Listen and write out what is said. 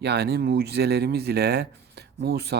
Yani mucizelerimiz ile Musa.